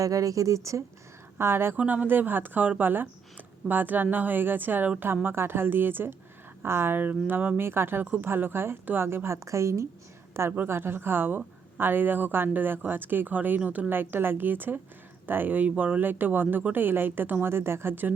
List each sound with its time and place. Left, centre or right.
0.0 s speech: right
1.4 s speech: right
1.7 s a woman's voice: right